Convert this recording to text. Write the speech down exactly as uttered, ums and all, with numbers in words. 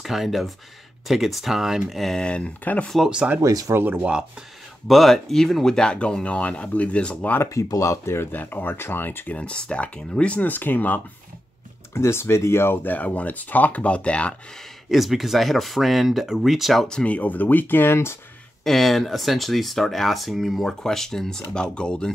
Kind of take its time and kind of float sideways for a little while. But even with that going on, I believe there's a lot of people out there that are trying to get into stacking. The reason this came up, this video that I wanted to talk about that, is because I had a friend reach out to me over the weekend and essentially start asking me more questions about gold and